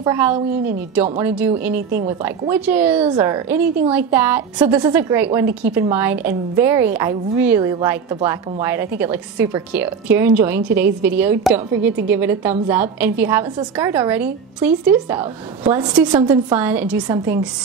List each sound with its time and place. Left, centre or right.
0.0 s a woman's voice: centre
1.8 s a woman's voice: right
2.5 s a woman's voice: centre